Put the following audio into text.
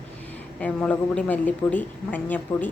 മുളക് പൊടി, മല്ലിപ്പൊടി, മഞ്ഞൾപ്പൊടി.